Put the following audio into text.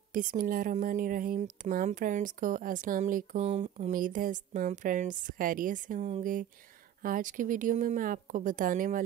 बिस्मिल्लाहिर्रहमानिर्रहीम। तमाम फ्रेंड्स को अस्सलाम वालेकुम। उम्मीद है तमाम फ्रेंड्स खैरियत से होंगे। आज की वीडियो में मैं आपको बताने वाली।